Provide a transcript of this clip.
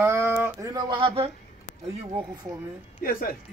You know what happened? Are you working for me? Yes, sir.